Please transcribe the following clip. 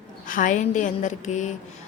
Hi అండి అందరికీ.